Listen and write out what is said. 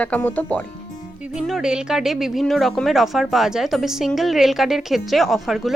টাকা মতো পড়ে। বিভিন্ন রেল কার্ডে বিভিন্ন রকমের অফার পাওয়া যায়, তবে সিঙ্গেল রেল কার্ডের ক্ষেত্রে অফারগুলো